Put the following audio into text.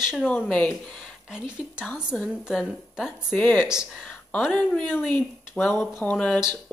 On me. And if it doesn't, then that's it. I don't really dwell upon it.